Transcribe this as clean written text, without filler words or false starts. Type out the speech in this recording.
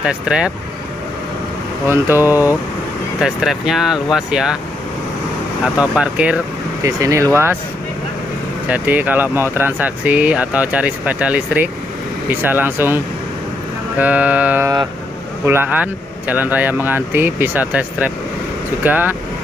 Test drive. Untuk test drive-nya luas ya, atau parkir di sini luas. Jadi kalau mau transaksi atau cari sepeda listrik bisa langsung ke Kulaan, Jalan Raya Menganti, bisa test drive juga.